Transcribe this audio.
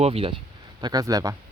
Widać. Taka zlewa.